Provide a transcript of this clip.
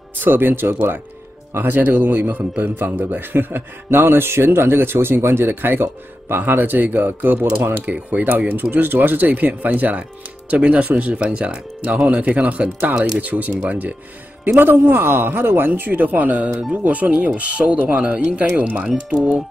侧边折过来啊，它现在这个动作有没有很奔放，对不对？然后呢，旋转这个球形关节的开口，把它的这个胳膊的话呢，给回到原处，就是主要是这一片翻下来，这边再顺势翻下来，然后呢，可以看到很大的一个球形关节。灵猫动画啊，它的玩具的话呢，如果说你有收的话呢，应该有蛮多。